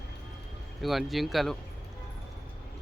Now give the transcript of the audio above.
ఇదిగోండి జింకలు.